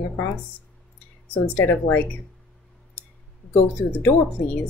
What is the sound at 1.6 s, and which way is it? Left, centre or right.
Speech, left.